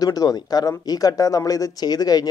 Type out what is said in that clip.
ബുദ്ധിമുട്ട് തോന്നി. കാരണം ഈ കട്ട നമ്മളിത് ചെയ്ത് കഴിഞ്ഞ്.